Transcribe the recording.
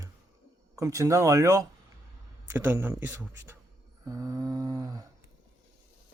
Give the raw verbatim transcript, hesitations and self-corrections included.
그럼 진단 완료? 일단 한번 있어 봅시다. 음.